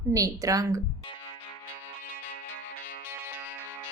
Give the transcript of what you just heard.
Netrang.